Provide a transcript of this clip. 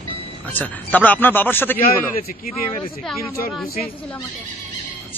আচ্ছা, তারপরে আপনার বাবার সাথে কি হলো? কি দিয়ে মেরেছে? কিল, চর, ঘুষি? এসেছিল আমাকে।